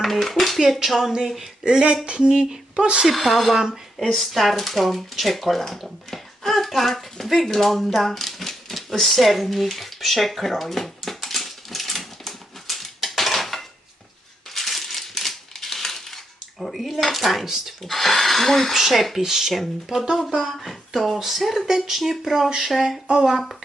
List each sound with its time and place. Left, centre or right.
0.0 s dishes: centre
0.9 s speech: centre
1.6 s speech: right
3.1 s speech: centre
3.5 s speech: centre
4.1 s speech: centre
7.5 s typewriter: centre
14.5 s coin: centre
17.8 s speech: centre
18.7 s speech: centre
19.9 s speech: centre
20.4 s speech: centre